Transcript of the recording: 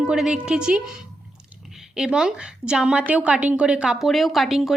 করে দেখেছি এবং জামাতেও কাটিং করে, কাপড়েও কাটিং করে।